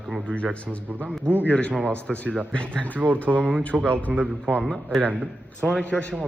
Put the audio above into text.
Duyacaksınız buradan. Bu yarışma vasıtasıyla beklenti ve ortalamanın çok altında bir puanla elendim. Sonraki aşama.